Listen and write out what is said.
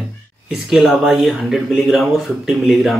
इसके अलावा ये 100 मिलीग्राम और 50 मिलीग्राम।